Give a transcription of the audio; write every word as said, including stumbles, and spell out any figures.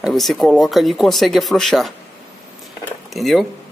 Aí você coloca ali e consegue afrouxar. Entendeu?